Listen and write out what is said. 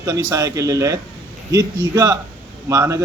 त्यांनी सहाय्य केलेल्या आहेत. हे तिघा महानगर.